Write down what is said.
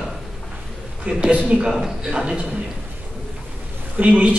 그게 됐습니까? 안 됐잖아요. 그리고.